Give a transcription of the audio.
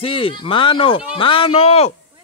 Sí, mano, mano.